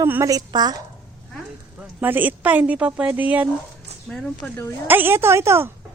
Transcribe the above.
Maliit pa? Maliit pa, hindi pa pwede yan. Meron pa daw yan. Ay, ito, ito.